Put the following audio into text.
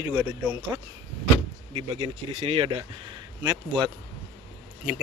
Juga ada dongkrak. Di bagian kiri sini ada net buat nyimpen.